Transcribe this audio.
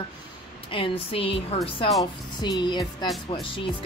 and see herself, see if that's what she's